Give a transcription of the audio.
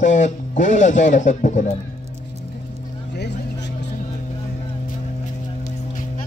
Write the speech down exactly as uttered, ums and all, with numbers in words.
خود گل از آن خود بکنن.